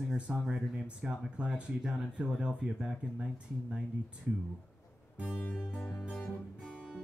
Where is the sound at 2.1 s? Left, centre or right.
Centre.